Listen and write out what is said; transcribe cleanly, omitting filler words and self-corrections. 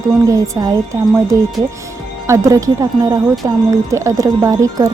धुवून घ्यायचा आहे. त्यामध्ये इथे अद्रकही टाकणार आहोत, त्यामुळे इथे अद्रक बारीक.